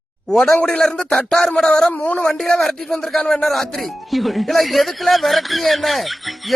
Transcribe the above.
உடன்குடியில இருந்து தட்டார் மடம் வர 3 வண்டியில விரட்டிட்டு வந்திருக்கானு என்ன ராத்திரி. இல்ல எதுக்குல விரட்டிய என்ன?